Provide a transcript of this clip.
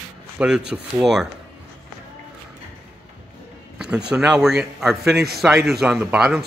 But it's a floor. And so now our finished side is on the bottom.